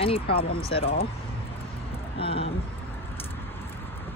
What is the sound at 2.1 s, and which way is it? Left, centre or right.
Speech, left.